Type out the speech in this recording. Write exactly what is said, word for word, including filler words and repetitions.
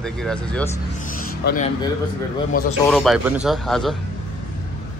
देखिरहेको छ जे होस्। अनि हामी धेरै पछि भेट भयो। म चाहिँ सौरभ भाइ पनि छ आज।